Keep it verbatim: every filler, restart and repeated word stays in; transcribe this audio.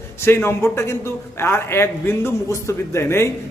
সেই নম্বরটা কিন্তু আর এক বিন্দু মুখস্থ বিদ্যায় নেই।